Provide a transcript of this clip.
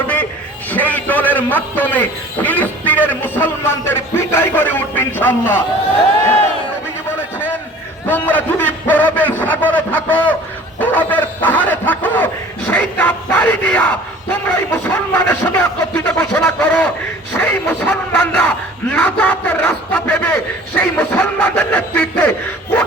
সেই দলের মাধ্যমে ফিলিস্তিনের মুসলমানদের বিজয় করে উঠবে ইনশাআল্লাহ। নবীজি বলেছেন, তোমরা যদি বরফের সাগরে থাকো, বরফের পাহাড়ে থাকো, সেইটা পাড়ি দিয়া তোমরা এই মুসলমানের সঙ্গে একত্রিত ঘোষণা করো, সেই মুসলমানরা নাজাতের রাস্তা পেবে। সেই মুসলমানদের নেতৃত্বে।